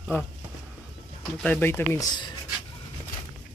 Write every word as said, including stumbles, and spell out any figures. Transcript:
Oh. Multivitamins.